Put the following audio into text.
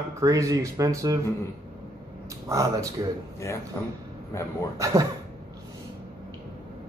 Crazy expensive. Mm-mm. Wow, that's good. Yeah, I'm having more.